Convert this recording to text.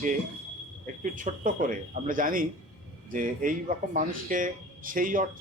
একটু ছোট্ট করে আমরা জানি যে এই রকম মানুষকে সেই অর্থে।